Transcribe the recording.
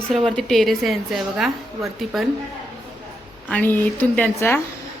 दुसरं वरती टेरेस आहे यांचं आहे बघा वरती पण. आणि इथून त्यांचा.